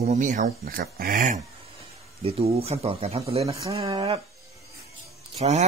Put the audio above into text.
มามิเฮานะครับ เดี๋ยวดูขั้นตอนการทำกันเลยนะครับ ครับ